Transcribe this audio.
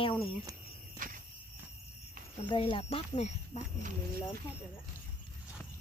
Nè. Còn đây là bắp nè, bắp này mình lớn hết rồi đó.